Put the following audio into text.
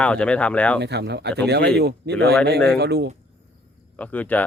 ข้าวจะไม่ทำแล้ว ไม่ทำแล้วอาจจะเหลือไว้อยู่ จะเหลือไว้นิดนึง เขาดู ก็คือจะ